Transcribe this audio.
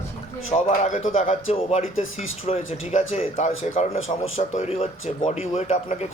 সবার আগে তো দেখাচ্ছে ওভারিতে সিস্ট রয়েছে, ঠিক আছে? তাই সে কারণে সমস্যা তৈরি হচ্ছে। বডি ওয়েট আপনাকে।